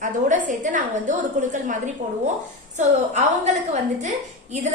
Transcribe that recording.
அதோட சேர்த்து நாங்க வந்து ஒரு குழுக்கள் மாதிரி போடுவோம். சோ அவங்களுக்கு வந்துட்டு இதுல.